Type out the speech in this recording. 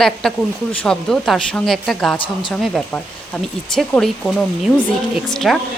একটা কুলকুল শব্দ, তার সঙ্গে একটা গা ছমছমে ব্যাপার। আমি ইচ্ছে করেই কোনো মিউজিক এক্সট্রা।